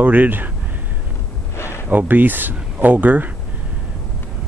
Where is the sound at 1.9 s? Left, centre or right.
Right.